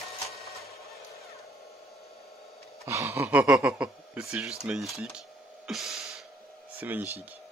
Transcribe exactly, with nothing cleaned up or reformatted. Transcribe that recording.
Mais c'est juste magnifique. C'est magnifique.